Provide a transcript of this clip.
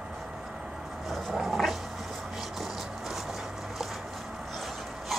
(no speech)